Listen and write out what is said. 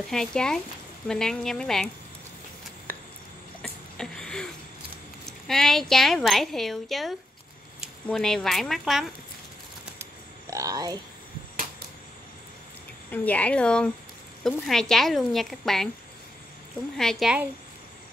Hai trái mình ăn nha mấy bạn. Hai trái vải thiều chứ. Mùa này vải mắc lắm. Rồi. Ăn vải luôn. Đúng hai trái luôn nha các bạn. Đúng hai trái.